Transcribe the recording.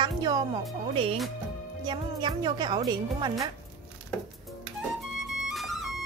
Cắm vô một ổ điện, cắm vô cái ổ điện của mình á.